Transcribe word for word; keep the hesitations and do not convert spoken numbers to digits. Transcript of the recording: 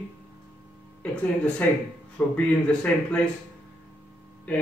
the same, so be in the same place.